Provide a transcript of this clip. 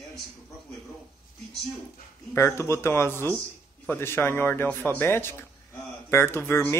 Aperta o botão azul para deixar em ordem alfabética. Aperta o vermelho.